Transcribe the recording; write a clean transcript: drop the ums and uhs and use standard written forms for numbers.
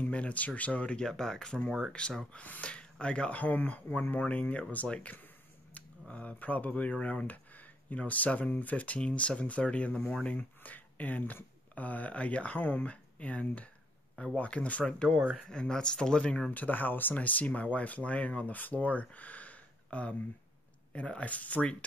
Minutes or so to get back from work. So I got home one morning. It was like probably around, 7:15, 7:30 in the morning. And I get home and I walk in the front door, and that's the living room to the house. And I see my wife lying on the floor. And I freaked.